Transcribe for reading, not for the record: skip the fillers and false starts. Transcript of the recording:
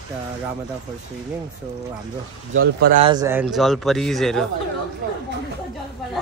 Ramada for swimming. So हाम्रो जलपराज and जलपरिजहरू।